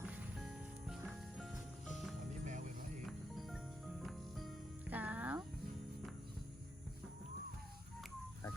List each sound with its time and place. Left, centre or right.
0.1 s music: centre
2.4 s music: right
3.1 s music: centre